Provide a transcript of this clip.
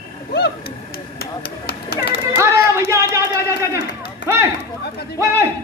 अरे भैया आजा आजा आजा आजा। ओए ओए।